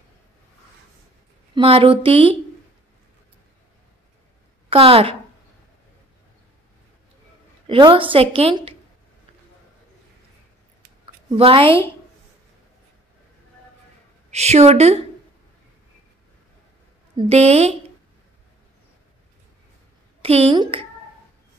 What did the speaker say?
Maruti car? Row second, why should they think?